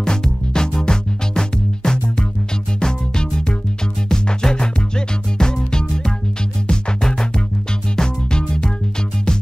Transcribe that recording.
J, J.